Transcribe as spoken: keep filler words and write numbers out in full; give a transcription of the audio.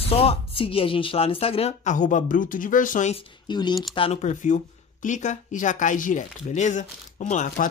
Só seguir a gente lá no Instagram, arroba Bruto Diversões, e o link tá no perfil. Clica e já cai direto, beleza? Vamos lá,